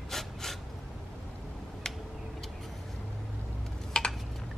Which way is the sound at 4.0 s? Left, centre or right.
Centre.